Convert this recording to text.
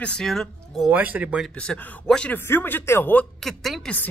Piscina, gosta de banho de piscina, gosta de filme de terror que tem piscina.